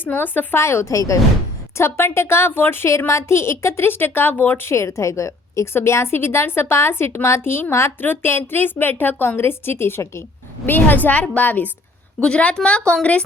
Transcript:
સફાયો થઈ ગયો. 56% vote શેરમાંથી 31% vote share થઈ ગયો. 182 વિધાનસભા સીટમાંથી માત્ર 33 બેઠક કોંગ્રેસ જીતી શકી. 2022, ગુજરાતમાં કોંગ્રેસ.